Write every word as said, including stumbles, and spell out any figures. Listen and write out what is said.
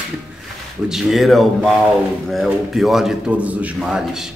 O dinheiro é o mal, é o pior de todos os males.